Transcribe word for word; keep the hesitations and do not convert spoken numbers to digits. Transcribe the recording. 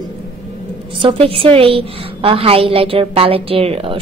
সোফিক্সের এই হাইলাইটার প্যালেটের।